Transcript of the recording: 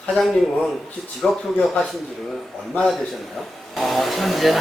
사장님은 혹시 직업 소개업 하신 지는 얼마나 되셨나요? 현재는.